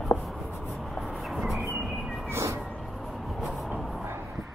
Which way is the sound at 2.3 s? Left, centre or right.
Right.